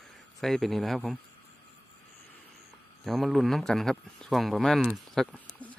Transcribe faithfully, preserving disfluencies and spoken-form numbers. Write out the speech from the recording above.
ใส่ไปนี่แหละครับผม เดี๋ยวมาลุ้นน้ำกันครับช่วงประมาณสัก